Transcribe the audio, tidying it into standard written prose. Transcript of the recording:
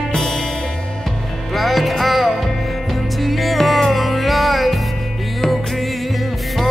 Black out into your own life, you grieve.